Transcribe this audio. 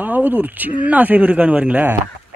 ஒரு சின்ன அசைவு இருக்கான்னு பாருங்களேன்.